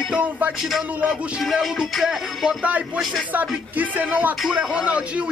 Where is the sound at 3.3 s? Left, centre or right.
Right.